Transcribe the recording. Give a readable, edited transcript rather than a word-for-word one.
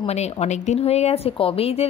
মানে অনেক দিন হয়ে গেছে, কবেই যে।